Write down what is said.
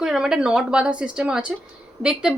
এরকম একটা নট বাঁধা সিস্টেম আছে, দেখতে।